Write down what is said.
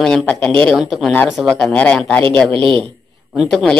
Menyempatkan diri untuk menaruh sebuah kamera yang tadi dia beli untuk melihat.